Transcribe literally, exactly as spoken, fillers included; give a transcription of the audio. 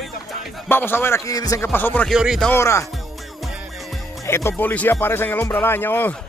Vamos a ver aquí, dicen que pasó por aquí ahorita, ahora. Estos policías parecen el hombre araña, oh.